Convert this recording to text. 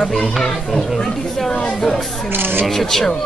And these are all books, you know, literature.